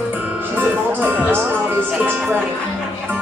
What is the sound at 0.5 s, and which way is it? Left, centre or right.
Speech, right.